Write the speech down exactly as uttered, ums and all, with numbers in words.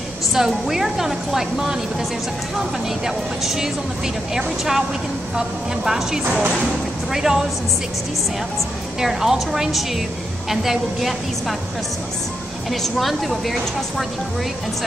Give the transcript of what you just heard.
So we're gonna collect money because there's a company that will put shoes on the feet of every child we can, uh, can buy shoes for for three dollars and sixty cents. They're an all-terrain shoe, and they will get these by Christmas. And it's run through a very trustworthy group, and so